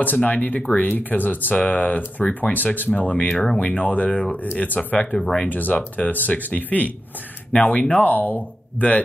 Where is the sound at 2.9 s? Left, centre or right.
Left.